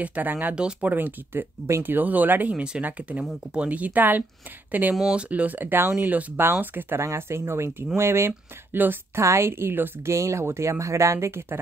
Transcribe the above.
Estarán a 2 por $22 y menciona que tenemos un cupón digital. Tenemos los Downy, los Bounce, que estarán a $6.99. Los Tide y los Gain, las botellas más grandes, que estarán